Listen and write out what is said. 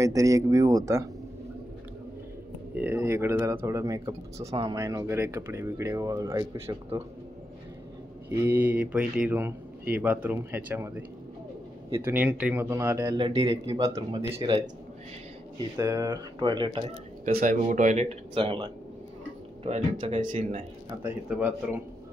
काहीतरी एक व्ह्यू होता. हे इकडे जरा थोडं मेकअपचं सामान वगैरे, कपडे बिपडे ऐकू शकतो. ही पहिली रूम, ही बाथरूम. ह्याच्यामध्ये इथून एंट्रीमधून आल्या आल्या डिरेक्टली बाथरूममध्ये शिरायचं. इथं टॉयलेट आहे. कसं आहे बघू टॉयलेट? चांगला आहे. टॉयलेटचा काही सीन नाही. आता इथं बाथरूम.